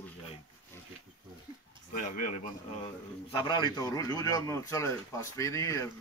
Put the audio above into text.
То як вели, бо забрали то людьом, целе пасвины,